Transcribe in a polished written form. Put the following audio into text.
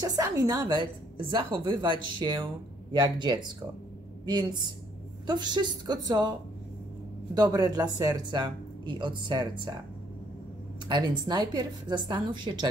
Czasami nawet zachowywać się jak dziecko. Więc to wszystko, co dobre dla serca i od serca. A więc najpierw zastanów się, czego.